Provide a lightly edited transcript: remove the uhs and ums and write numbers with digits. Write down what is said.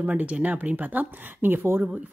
advantage என்ன அப்படின்னு பார்த்தா, நீங்கள் 4